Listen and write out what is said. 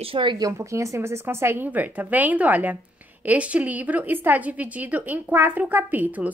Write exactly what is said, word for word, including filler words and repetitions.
Deixa eu erguer um pouquinho assim, vocês conseguem ver, tá vendo? Olha, este livro está dividido em quatro capítulos.